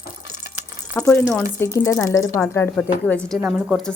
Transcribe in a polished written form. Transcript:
അപ്പോൾ ഒരു നോൺ സ്റ്റിക്കിന്റെ നല്ലൊരു പാത്രം അടുപ്പത്തേക്ക് വെച്ചിട്ട് നമ്മൾ കുറച്ച്